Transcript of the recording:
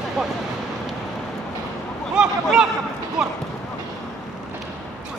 Бровка, бровка! Здорово!